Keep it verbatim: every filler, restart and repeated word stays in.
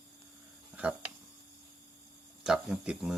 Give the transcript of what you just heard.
นะครับ จับยังติดมือ